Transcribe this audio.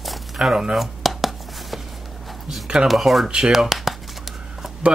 I don't know. It's kind of a hard shell.